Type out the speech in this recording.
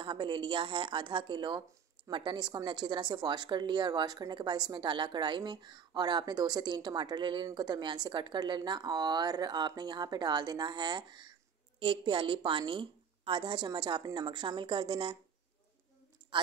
यहाँ पे ले लिया है आधा किलो मटन। इसको हमने अच्छी तरह से वॉश कर लिया और वॉश करने के बाद इसमें डाला कढ़ाई में और आपने 2 से 3 टमाटर ले लेना, इनको दरमियान से कट कर लेना और आपने यहाँ पे डाल देना है 1 प्याली पानी, आधा चम्मच आपने नमक शामिल कर देना है।